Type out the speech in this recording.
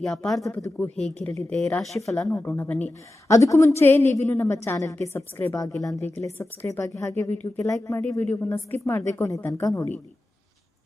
ವ್ಯಾಪಾರದ ಬದುಕು ಹೇಗಿರಲಿದೆ, ರಾಶಿಫಲ ನೋಡೋಣ ಬನ್ನಿ. ಅದಕ್ಕೂ ಮುಂಚೆ ನೀವಿನ್ನು ನಮ್ಮ ಚಾನೆಲ್ಗೆ ಸಬ್ಸ್ಕ್ರೈಬ್ ಆಗಿಲ್ಲ ಅಂದ್ರೆ ಈಗಲೇ ಸಬ್ಸ್ಕ್ರೈಬ್ ಆಗಿ, ಹಾಗೆ ವಿಡಿಯೋಗೆ ಲೈಕ್ ಮಾಡಿ, ವಿಡಿಯೋವನ್ನು ಸ್ಕಿಪ್ ಮಾಡದೆ ಕೊನೆ ತನಕ ನೋಡಿ.